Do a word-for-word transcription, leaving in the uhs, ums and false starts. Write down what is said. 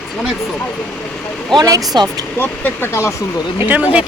অনেক সফট। অনেক সফট। প্রত্যেকটা কালার সুন্দর। এটার মধ্যে।